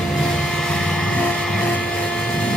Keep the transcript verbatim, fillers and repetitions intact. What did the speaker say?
(no speech)